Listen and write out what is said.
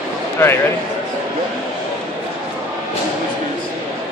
All right, ready? Yep.